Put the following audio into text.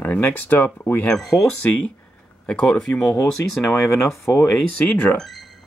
Alright, next up we have Horsea. I caught a few more Horsea, so now I have enough for a Seadra.